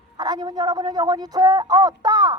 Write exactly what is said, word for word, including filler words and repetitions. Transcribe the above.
하나님은 여러분을 영원히 죄 없다.